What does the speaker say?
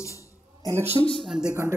Elections and they conduct.